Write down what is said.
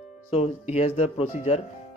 So here's the procedure.